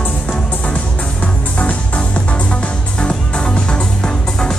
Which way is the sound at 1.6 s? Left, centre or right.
Left.